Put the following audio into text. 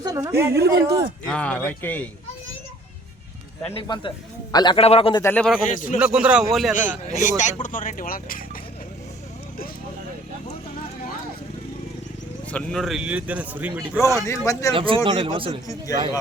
ಅಲ್ಲಿ ಆ ಕಡೆ ಬರಕೊಂತೈತೆ, ಅಲ್ಲೇ ಬರಕೊಂತೈತಿ. ಸುಮ್ಮನೆ ಕುಂದ್ರ ಓಲಿ ಅದ. ಸಣ್ಣ ನೋಡ್ರಿ, ಇಲ್ಲಿ ಇದ್ದೇನೆ ಸುರಿಂಗ್. ಬ್ರೋ, ನೀನ್ ಬಂದಿಲ್ಲ ಬ್ರೋ. ನೋಡಿ ಮೊಸಳೆ.